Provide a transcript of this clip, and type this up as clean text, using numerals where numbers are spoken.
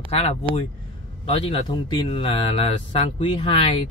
Khá là vui. Đó chính là thông tin là sang quý 2.